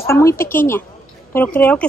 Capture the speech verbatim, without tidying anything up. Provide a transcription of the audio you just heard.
Está muy pequeña, pero creo que